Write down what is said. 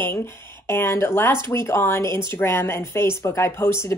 And last week on Instagram and Facebook, I posted